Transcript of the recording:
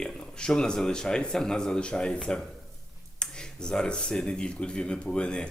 Що в нас залишається? В нас залишається зараз недільку-дві ми повинні.